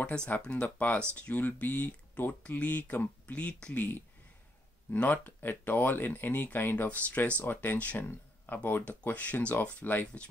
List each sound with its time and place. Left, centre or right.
0.0 s speech: centre; by 7.0 s left
7.1 s speech: left
8.0 s a sound: left
8.6 s speech: left